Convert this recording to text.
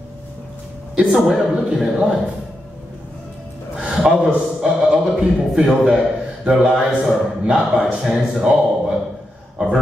It's a way of looking at life. Other people feel that their lives are not by chance at all, but are very